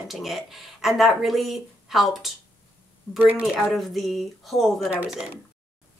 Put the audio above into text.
It, and that really helped bring me out of the hole that I was in.